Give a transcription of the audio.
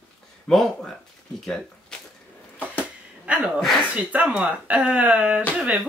Bon, nickel. Alors, ensuite, à moi, je vais vous